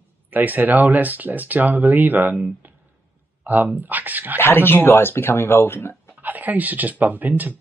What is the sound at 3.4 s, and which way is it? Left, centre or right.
Speech, right.